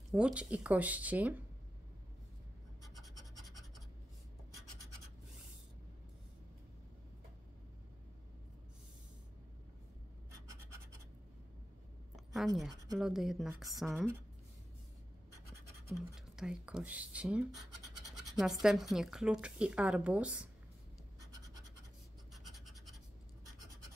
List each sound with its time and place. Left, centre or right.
0.1 s a woman's voice: centre
12.4 s a woman's voice: centre
16.3 s a woman's voice: centre
22.3 s scratch: centre